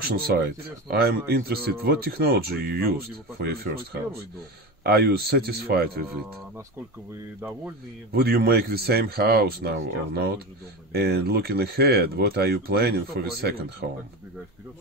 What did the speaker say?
Site. I'm interested what technology you used for your first house. Are you satisfied with it? Would you make the same house now or not? And looking ahead, what are you planning for the second home?